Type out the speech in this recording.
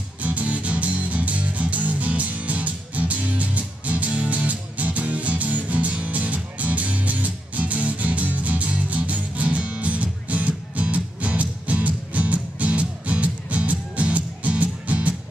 (no speech)